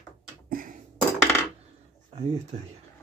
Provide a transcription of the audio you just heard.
Ahí estaría.